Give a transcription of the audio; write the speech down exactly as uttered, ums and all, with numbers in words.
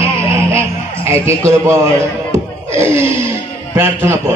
ঠিক করে পড়, প্রার্থনা পড়।